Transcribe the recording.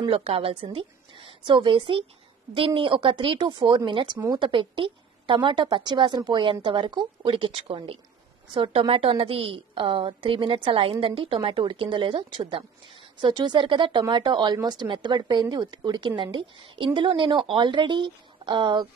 లో కావాల్సింది. సో వేసి దీన్ని ఒక 3 to 4 minutes మూత పెట్టి టమాటా పచ్చివాసన పోయేంత వరకు ఉడికించుకోండి. సో టొమాటో అన్నది 3 మినిట్స్ అలా అయిందండి. టొమాటో ఉడికిందో లేదో చూద్దాం. సో చూసారు కదా, టొమాటో ఆల్మోస్ట్ మెత్తబడిపోయింది, ఉడికిందండి. ఇందులో నేను ఆల్రెడీ